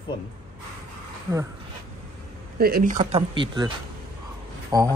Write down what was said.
ฝน เฮ้ยอันนี้เขาทำปิดเลย อ๋อ